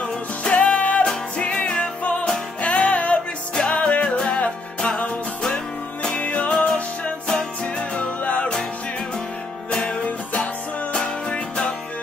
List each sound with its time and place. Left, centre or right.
0.4 s music: left
6.1 s music: left
7.6 s music: left
9.7 s music: left
10.0 s music: left